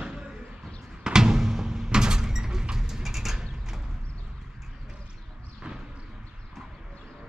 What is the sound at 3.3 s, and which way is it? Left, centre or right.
Creak, centre.